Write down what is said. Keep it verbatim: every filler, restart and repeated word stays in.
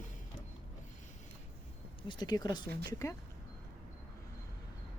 Ось такі красунчики.